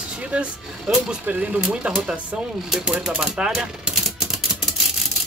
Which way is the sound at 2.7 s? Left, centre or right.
Centre.